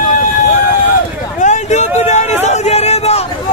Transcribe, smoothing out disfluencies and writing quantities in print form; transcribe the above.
World cup നേടി Saudi Arabia.